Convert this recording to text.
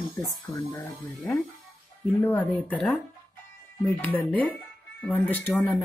ಅಂಟಿಸ್ಕೊಂಡಾದ್ಮೇಲೆ ಇಲ್ಲೂ ಅದೇ ಥರ ಮಿಡ್ಲಲ್ಲಿ ಒಂದು ಸ್ಟೋನನ್ನು.